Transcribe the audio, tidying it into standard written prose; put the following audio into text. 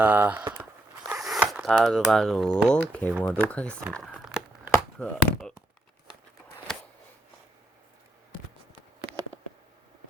바로바로 개봉하도록 하겠습니다.